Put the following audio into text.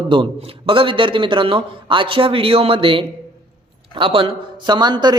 2. बघा विद्यार्थी मित्रांनो, आजच्या व्हिडिओमध्ये आपण समांतर.